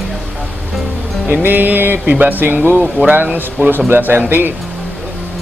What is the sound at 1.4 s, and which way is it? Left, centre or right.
Speech, right.